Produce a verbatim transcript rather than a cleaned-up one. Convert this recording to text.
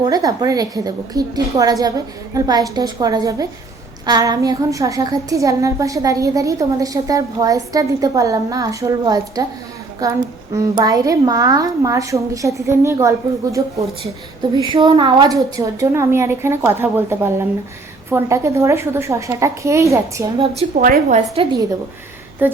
করে তারপরে রেখে দেবো। ক্ষীর টির করা যাবে, নাহলে পায়েস টায়েস করা যাবে। আর আমি এখন শশা খাচ্ছি জানলার পাশে দাঁড়িয়ে দাঁড়িয়ে। তোমাদের সাথে আর ভয়েসটা দিতে পারলাম না, আসল ভয়েসটা, কারণ বাইরে মা মার সঙ্গী সাথীদের নিয়ে গল্প গুজব করছে, তো ভীষণ আওয়াজ হচ্ছে, ওর জন্য আমি আর এখানে কথা বলতে পারলাম না। ফোনটাকে ধরে শুধু শশাটা খেয়েই যাচ্ছি। আমি ভাবছি পরে ভয়েসটা দিয়ে দেবো। তো।